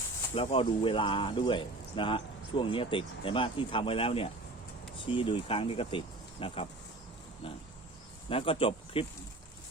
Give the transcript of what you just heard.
แล้วก็ดูเวลาด้วยนะฮะช่วงนี้ติดแต่ว่าที่ทำไว้แล้วเนี่ย ชี้ดูอีกครั้งนี่ก็ติดนะครับ นะก็จบคลิป